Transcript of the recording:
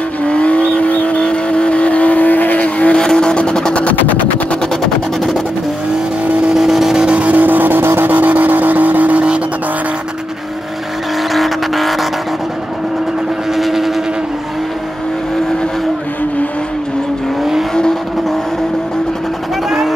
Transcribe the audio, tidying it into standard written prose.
(no speech)